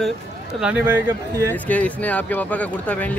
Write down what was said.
रानी भाई के भाई है। इसने आपके पापा का कुर्ता पहन लिया।